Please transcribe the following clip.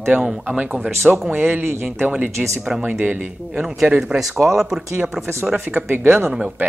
Então, a mãe conversou com ele e então ele disse para a mãe dele: "Eu não quero ir para a escola porque a professora fica pegando no meu pé."